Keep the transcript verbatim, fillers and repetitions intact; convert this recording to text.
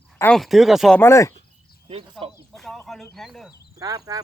เอาถือกระสอบมาเลย บ่ต้องเขาลึกแห้งเด้อ ครับครับ